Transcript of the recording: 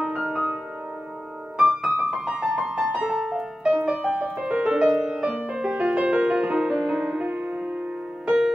(no speech)